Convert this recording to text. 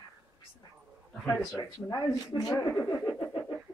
Try to stretch my nose.